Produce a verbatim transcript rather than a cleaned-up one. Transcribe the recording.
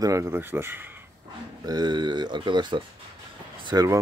Arkadaşlar. Ee, arkadaşlar Servan.